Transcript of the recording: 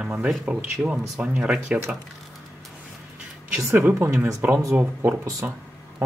Модель получила название «Ракета». Часы выполнены из бронзового корпуса.